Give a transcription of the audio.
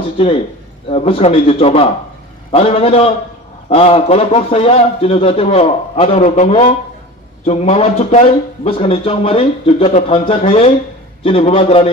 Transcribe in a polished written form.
Chini bwskangni je choba. Ani bagwino kolok kok saya, chini jate bo adong rok tongo. Chwng ma uansukthai, bwskangni chongmari, chwng joto thansa khaiwi, chini bubagrani.